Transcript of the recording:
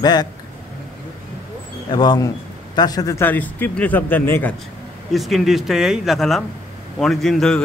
Back এবং তার সাথে তার stiffness of the neck আছে। স্কিন ডিজিজটা এই দেখালাম, অনেকদিন ধরে।